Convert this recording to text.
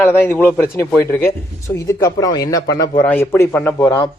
தான் இது இவ்வளோ பிரச்சனை போயிட்டு இருக்கு. ஸோ இதுக்கப்புறம் அவன் என்ன பண்ண போறான், எப்படி பண்ண போறான்?